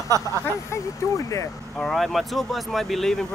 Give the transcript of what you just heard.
How you doing that? All right, my tour bus might be leaving.